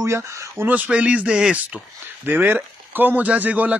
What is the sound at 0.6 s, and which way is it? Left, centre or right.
Speech, centre.